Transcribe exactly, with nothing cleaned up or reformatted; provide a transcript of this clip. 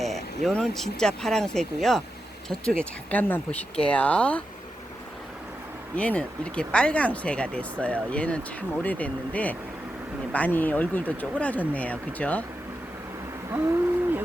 요는 진짜 파랑새고요. 저쪽에 잠깐만 보실게요. 얘는 이렇게 빨강새가 됐어요. 얘는 참 오래됐는데 많이 얼굴도 쪼그라졌네요. 그죠? 아,